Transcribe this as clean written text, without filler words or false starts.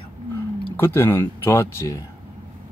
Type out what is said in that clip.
그때는 좋았지.